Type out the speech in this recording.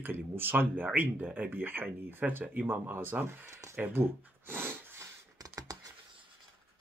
Musalla inde Ebi Hanifete, İmam Azam Ebu.